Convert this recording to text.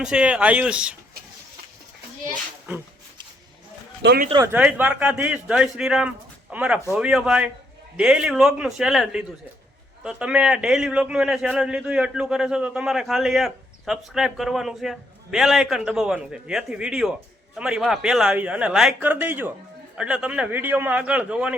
છે આયુષ. તો મિત્રો, જય દ્વારકાધીશ, જય શ્રીરામ. અમારા ભવ્યભાઈ ડેઈલી વ્લોગનું ચેલેન્જ લીધું છે. તો તમે ડેઈલી વ્લોગનું એને ચેલેન્જ લીધું એ એટલું કરે છે, તો તમારે ખાલી એક સબસ્ક્રાઇબ કરવાનું છે, બેલ આઇકન દબાવવાનું છે, જેથી વિડીયો તમારી વાહ પહેલા આવી જાય, અને લાઈક કરી દેજો, એટલે તમને વિડીયોમાં આગળ જોવાની.